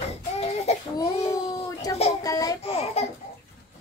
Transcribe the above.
Coj mus ka laib pom.